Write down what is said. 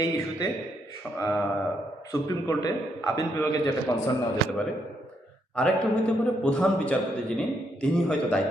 এই ইস্যুতে সুপ্রিম কোর্টে আপিল বিভাগের যেটা কনসার্ন নেওয়া যেতে পারে। আরেকটা হইতে পারে প্রধান বিচারপতি যিনি, তিনি হয়তো দায়িত্ব।